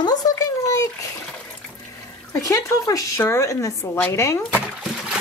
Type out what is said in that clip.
Almost looking like, I can't tell for sure in this lighting.